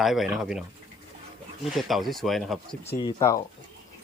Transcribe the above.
ายไว้นะครับพี่น้อง มีแต่เต่าที่สวยนะครับ14เต่า